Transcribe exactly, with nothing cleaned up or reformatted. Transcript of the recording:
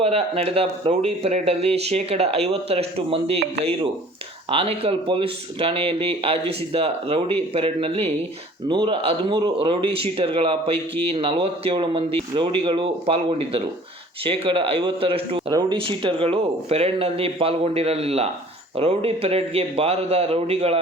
ಶುಕ್ರವಾರ ನಡೆದ ರೌಡಿ ಪರೇಡ್ನಲ್ಲಿ ಶೇಕಡ ಐವತ್ತರಷ್ಟು ಮಂದಿ ಗೈರು. ಆನೇಕಲ್ ಪೊಲೀಸ್ ಠಾಣೆಯಲ್ಲಿ ಆಯೋಜಿಸಿದ್ದ ರೌಡಿ ಪರೇಡ್ನಲ್ಲಿ ನೂರ ಹದಿಮೂರು ರೌಡಿಶೀಟರ್ಗಳ ಪೈಕಿ ನಲವತ್ತೇಳು ಮಂದಿ ರೌಡಿಗಳು ಪಾಲ್ಗೊಂಡಿದ್ದರು. ಶೇಕಡ ಐವತ್ತರಷ್ಟು ರೌಡಿಶೀಟರ್ಗಳು ಪರೇಡ್ನಲ್ಲಿ ಪಾಲ್ಗೊಂಡಿರಲಿಲ್ಲ. ರೌಡಿ ಪರೇಡ್ಗೆ ಬಾರದ ರೌಡಿಗಳ.